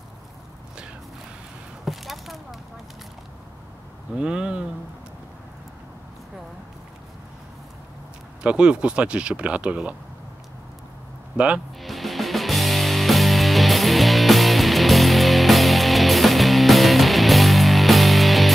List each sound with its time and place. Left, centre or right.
1.9 s a sound: centre
4.2 s speech: centre
8.4 s speech: centre
11.3 s speech: centre
11.8 s music: centre